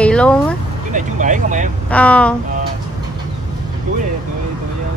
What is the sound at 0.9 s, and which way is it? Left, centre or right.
Speech, right.